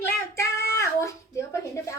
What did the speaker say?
แล้วจ้า โอ้ย เดี๋ยวป้าเพ็ญจะไปเอ